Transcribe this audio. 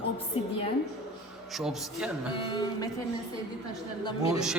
Obsidyen. Şu obsidyen mi? Mete'nin en sevdiği taşlarından biri. Bu şey.